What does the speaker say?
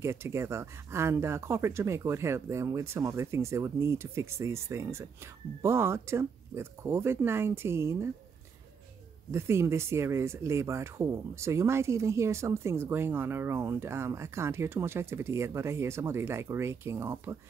Get together, and Corporate Jamaica would help them with some of the things they would need to fix these things. But with COVID-19, the theme this year is Labor at Home. So you might even hear some things going on around. I can't hear too much activity yet, but I hear somebody like raking up.